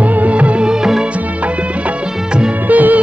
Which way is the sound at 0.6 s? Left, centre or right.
Centre.